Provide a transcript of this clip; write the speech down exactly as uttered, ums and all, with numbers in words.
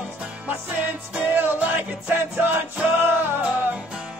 My sins feel like a ten-ton truck.